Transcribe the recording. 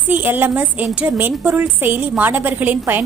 LMS என்ற மென்பொருள் செயலி மாணவர்களின்.